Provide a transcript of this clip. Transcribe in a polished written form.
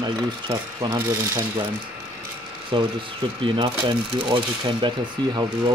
I used just 110 grams. So this should be enough, and you also can better see how the